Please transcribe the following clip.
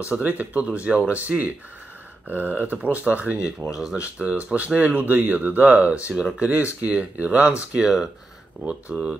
Посмотрите, кто, друзья, у России. Это просто охренеть можно. Значит, сплошные людоеды, да, северокорейские, иранские, вот.